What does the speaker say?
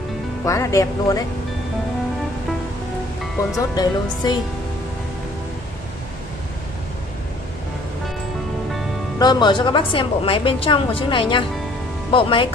Quá là đẹp luôn đấy. Côn rốt đầy lô xi. Rồi mở cho các bác xem bộ máy bên trong của chiếc này nha. Bộ máy.